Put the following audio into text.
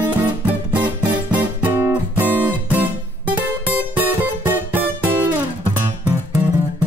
(no speech)